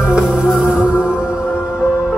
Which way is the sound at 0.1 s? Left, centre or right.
Centre.